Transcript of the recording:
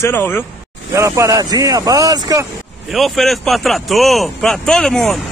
Você não, viu? Aquela paradinha básica. Eu ofereço pra trator, pra todo mundo.